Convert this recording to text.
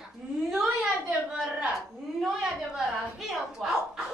Nu-i adevărat, nu-i adevărat, vino cu.